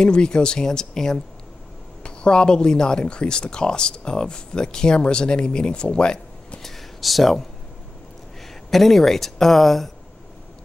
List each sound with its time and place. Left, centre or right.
0.0 s speech: centre
6.6 s a sound: centre
8.6 s speech: centre